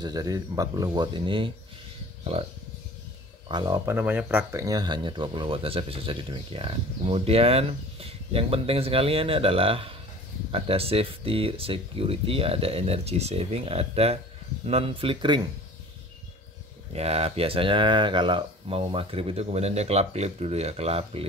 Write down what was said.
Bisa jadi 40 watt ini kalau apa namanya prakteknya hanya 20 watt saja, bisa jadi demikian. Kemudian yang penting sekali ini adalah ada safety security, ada energy saving, ada non flickering. Ya biasanya kalau mau maghrib itu kemudian dia kelap-kelip dulu ya, kelap-kelip.